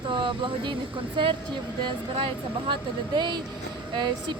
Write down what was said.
Благодійних концертів, де збирається багато людей. Всі.